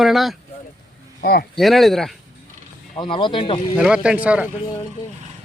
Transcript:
ಅಣ್ಣ, ಏನು ಹೇಳಿದ್ರ? ಅವು 48. 48,000.